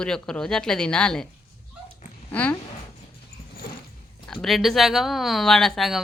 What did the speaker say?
ఒక్క రోజు అట్లా తినాలి. బ్రెడ్ సగం, వడ సగం.